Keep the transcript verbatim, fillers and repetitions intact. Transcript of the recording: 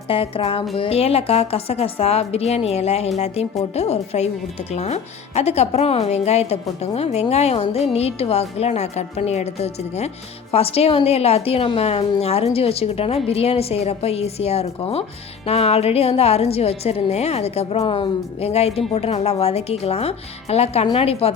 பட்டை, கிராம்பு, ஏலக்காய், கசகசா, பிரியாணி இலை எல்லாத்தையும் போட்டு ஒரு ஃப்ரை கொடுத்துக்கலாம். அதுக்கப்புறம் வெங்காயத்தை போட்டுங்க. வெங்காயம் வந்து நீட்டு வாக்கில் நான் கட் பண்ணி எடுத்து வச்சுருக்கேன். ஃபஸ்ட்டே வந்து எல்லாத்தையும் நம்ம அரிஞ்சு வச்சுக்கிட்டோன்னா பிரியாணி செய்கிறப்ப ஈஸியாக இருக்கும். நான் ஆல்ரெடி வந்து அரிஞ்சு வச்சுருந்தேன். அதுக்கப்புறம் வெங்காயத்தையும் போட்டு நல்லா வதக்கிக்கலாம். நல்லா கண்ணாடி பதம்.